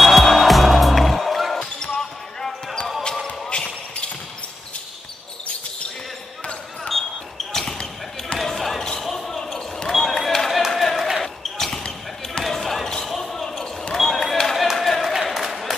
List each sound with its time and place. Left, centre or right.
0.0 s music: centre
2.0 s basketball bounce: centre
3.3 s basketball bounce: left
6.9 s basketball bounce: centre
9.4 s basketball bounce: centre
9.9 s a sound: centre
11.5 s basketball bounce: centre
14.6 s a sound: centre